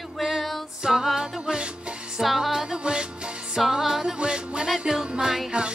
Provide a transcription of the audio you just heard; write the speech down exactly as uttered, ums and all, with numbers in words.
Will saw the wood, saw the wood, saw the wood when I build my house.